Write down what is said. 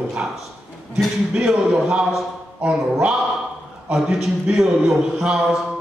House? Did you build your house on a rock, or did you build your house